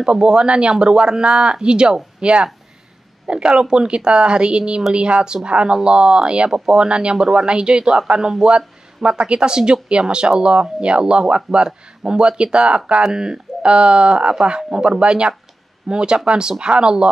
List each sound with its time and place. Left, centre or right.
0.0 s speech: right
13.0 s speech: right
13.6 s speech: right